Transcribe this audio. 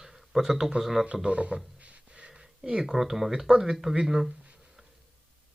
Бо це тупо занадто дорого. І крутимо відпад відповідно.